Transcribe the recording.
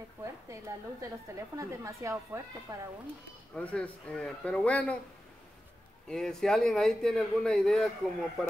Fuerte, la luz de los teléfonos es demasiado fuerte para uno. Entonces, pero bueno, si alguien ahí tiene alguna idea como para